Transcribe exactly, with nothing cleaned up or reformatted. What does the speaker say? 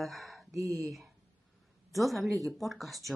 འདི ཛོ ཕེ མི ལི གི པོཌ ཀཱསྟ།